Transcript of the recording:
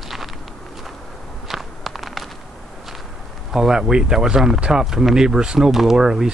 All that weight that was on the top from the neighbor's snowblower, at least.